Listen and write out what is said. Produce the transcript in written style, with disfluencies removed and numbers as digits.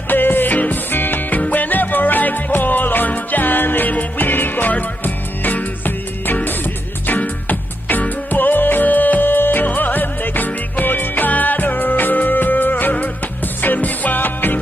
Flame. Whenever I call on Jah name, we God feels it. Whoa, make we go to earth. Say me want.